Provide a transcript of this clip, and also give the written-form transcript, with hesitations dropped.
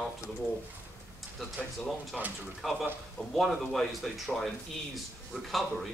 After the war, that takes a long time to recover, and one of the ways they try and ease recovery